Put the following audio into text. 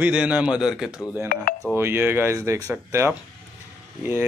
भी देना है मदर के थ्रू देना है। तो ये गाइस देख सकते हैं आप, ये।